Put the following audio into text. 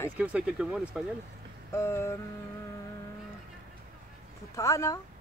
Est-ce que vous savez quelques mots en espagnol? Putana.